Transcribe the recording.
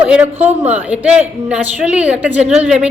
এরকম এটা ন্যাচারালি একটা জেনারেল রেমেডি।